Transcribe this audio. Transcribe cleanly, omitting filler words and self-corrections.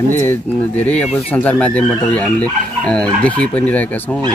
हामीले धेरै अब सञ्चार माध्यमबाट हामीले देखि पनि रहेका छौँ।